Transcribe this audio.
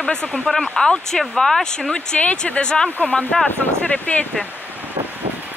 Trebuie să cumpărăm altceva și nu ceea ce deja am comandat, să nu se repete.